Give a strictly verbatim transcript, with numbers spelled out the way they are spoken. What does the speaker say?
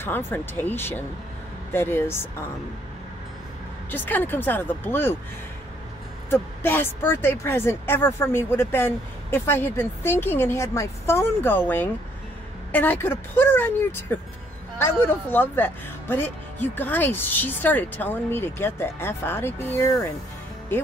Confrontation that is, um, just kind of comes out of the blue. The best birthday present ever for me would have been if I had been thinking and had my phone going and I could have put her on YouTube. I would have loved that. But it, you guys, she started telling me to get the F out of here, and it